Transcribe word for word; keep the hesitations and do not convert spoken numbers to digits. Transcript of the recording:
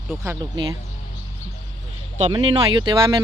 ดกคักดกแหน่ ตอนมันน้อยๆอยู่แต่ว่าแม่น